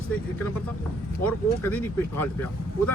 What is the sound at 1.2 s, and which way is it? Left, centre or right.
Speech, centre.